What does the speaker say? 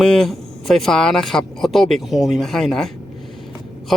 มือไฟฟ้านะครับ auto brake hold มีมาให้นะ